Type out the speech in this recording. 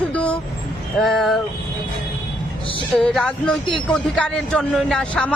শুধু রাজনৈতিক অধিকারের জন্যই না,